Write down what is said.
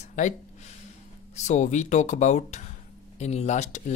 Right? So we talk about in last